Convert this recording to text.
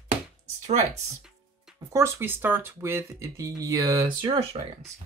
Strides. Of course, we start with the Zero Dragons.